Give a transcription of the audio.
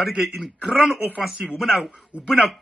C'est-à-dire que une grande offensive, u bɛna.